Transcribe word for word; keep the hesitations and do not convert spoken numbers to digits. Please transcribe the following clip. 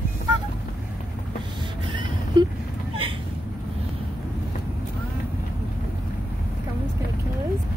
Grandma's gonna kill us.